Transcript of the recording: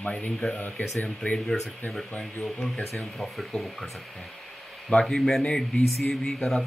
Mining कैसे हम trade कर सकते हैं बिटकॉइन के ऊपर और कैसे हम प्रॉफिट को बुक कर सकते हैं। बाकी मैंने DCA भी करा।